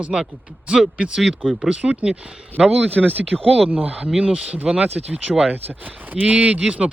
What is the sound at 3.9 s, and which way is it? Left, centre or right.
Speech, centre.